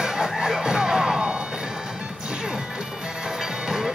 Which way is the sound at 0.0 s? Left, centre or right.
Centre.